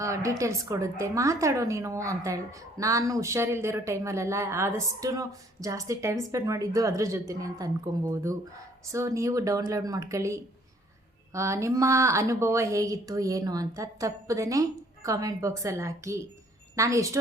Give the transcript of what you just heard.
Details ಕೊಡುತ್ತೆ, ಮಾತಾಡೋ ನೀನು ಅಂತ ಹೇಳಿ. ನಾನು ಹುಷಾರಿಲ್ದೇ ಇರೋ ಟೈಮಲ್ಲೆಲ್ಲ ಆದಷ್ಟು ಜಾಸ್ತಿ ಟೈಮ್ ಸ್ಪೆಂಡ್ ಮಾಡಿದ್ದು ಅದ್ರ ಜೊತೆನೇ ಅಂತ ಅಂದ್ಕೊಬೋದು. ಸೊ ನೀವು ಡೌನ್ಲೋಡ್ ಮಾಡ್ಕೊಳ್ಳಿ. ನಿಮ್ಮ ಅನುಭವ ಹೇಗಿತ್ತು ಏನು ಅಂತ ತಪ್ಪದೇ ಕಾಮೆಂಟ್ ಬಾಕ್ಸಲ್ಲಿ ಹಾಕಿ. ನಾನು ಎಷ್ಟು.